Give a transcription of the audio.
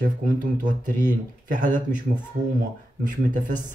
شايفكم أنتم متوترين، في حاجات مش مفهومة، مش متفسرة.